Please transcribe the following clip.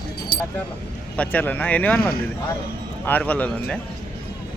పచ్చర్లనా? ఎన్ని వన్లు ఉంది ఇది? ఆరు పళ్ళలో ఉంది.